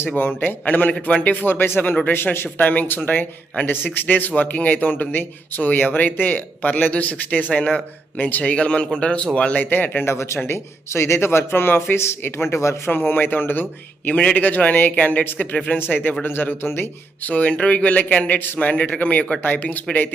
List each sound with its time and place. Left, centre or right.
0.2 s a man's voice: left
2.6 s a man's voice: left
2.8 s a man's voice: left
8.5 s speech: left
9.6 s a man's voice: left
10.1 s a man's voice: left
13.0 s a man's voice: left
16.2 s a man's voice: left
17.2 s speech: left
18.3 s a man's voice: left